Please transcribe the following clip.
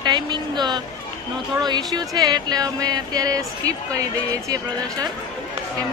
Timing નો થોડો issue છે, એટલે અમે અત્યારે સ્કીપ કરી દઈએ છીએ પ્રદર્શન. કેમ.